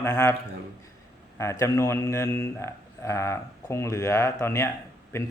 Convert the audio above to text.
นะครับ ครับ จำนวนเงิน คงเหลือตอนเนี้ยเป็น